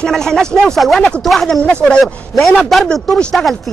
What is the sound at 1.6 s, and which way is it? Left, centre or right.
A man's voice, centre.